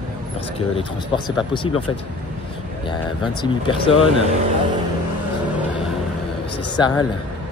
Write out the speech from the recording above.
Parce que les transports, c'est pas possible en fait. Il y a 26 000 personnes, c'est sale.